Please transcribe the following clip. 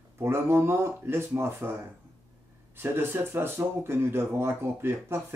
Pour le moment, laisse-moi faire. C'est de cette façon que nous devons accomplir parfaitement.